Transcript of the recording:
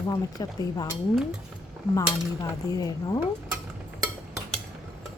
ဝမကျက်သေးပါဘူး။မာနေပါသေးတယ်နော်။